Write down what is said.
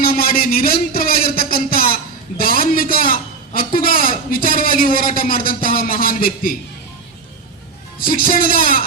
ಮಾಡಿ ನಿರಂತರವಾಗಿರ್ತಕ್ಕಂಥ ಧಾರ್ಮಿಕ ಹಕ್ಕುಗಳ ವಿಚಾರವಾಗಿ ಹೋರಾಟ ಮಾಡಿದಂತಹ ಮಹಾನ್ ವ್ಯಕ್ತಿ. ಶಿಕ್ಷಣದ.